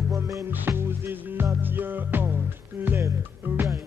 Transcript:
Woman's shoes is not your own. Left, right.